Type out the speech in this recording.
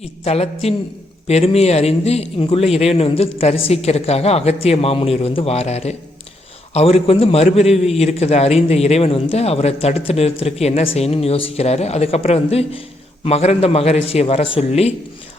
இத்தலத்தின் பெருமையை அறிந்து இங்குள்ள இறைவன் வந்து தரிசிக்கிறதுக்காக அகத்திய மாமுனிவர் வந்து வாராரு. அவருக்கு வந்து மறுபிறவி இருக்கிறத அறிந்த இறைவன் வந்து அவரை தடுத்து நிறுத்துறதுக்கு என்ன செய்யணும்னு யோசிக்கிறாரு. அதுக்கப்புறம் வந்து மகரந்த மகரிஷியை வர சொல்லி